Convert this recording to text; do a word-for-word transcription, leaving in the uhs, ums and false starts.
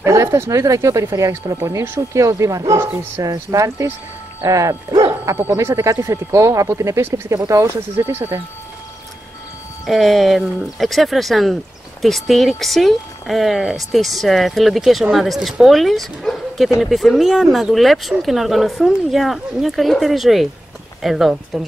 Εδώ έφτασε νωρίτερα και ο Περιφερειάρχης Πελοποννήσου και ο Δήμαρχος της Σπάρτης. Ε, αποκομίσατε κάτι θετικό από την επίσκεψη και από τα όσα συζητήσατε; Ε, εξέφρασαν τη στήριξη ε, στις εθελοντικές ομάδες της πόλης και την επιθυμία να δουλέψουν και να οργανωθούν για μια καλύτερη ζωή εδώ.